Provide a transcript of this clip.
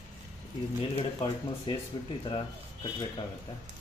ಈ ಮೇಲ್ಗಡೆ ಪಾರ್ಟ್ನು ಸೇರಿಸ್ಬಿಟ್ಟು ಈ ಥರ ಕಟ್ಟಬೇಕಾಗತ್ತೆ.